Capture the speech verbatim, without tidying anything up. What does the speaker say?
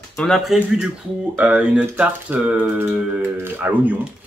On a prévu du coup euh, une tarte euh, à l'oignon.